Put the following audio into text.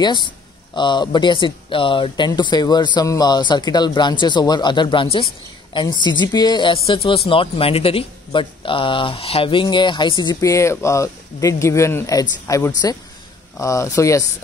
But yes, it tend to favor some circuital branches over other branches. And CGPA as such was not mandatory, but having a high CGPA did give you an edge, I would say. So yes,